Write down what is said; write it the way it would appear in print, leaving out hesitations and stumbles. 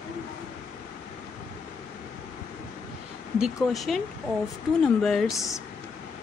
The quotient of two numbers.